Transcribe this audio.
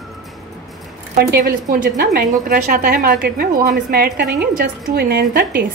1 tablespoon जितना mango crush आता है मार्केट में वो हम इसमें ऐड करेंगे, just to enhance the taste.